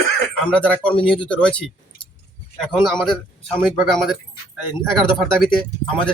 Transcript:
আমরা যারা কর্মে নিয়োজিত রয়েছি, এখন আমাদের সাময়িকভাবে আমাদের 11 দফার দাবিতে আমাদের।